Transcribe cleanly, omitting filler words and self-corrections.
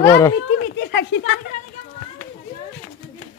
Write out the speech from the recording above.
ମିଠି ମିଠି ଲାଗିଲା।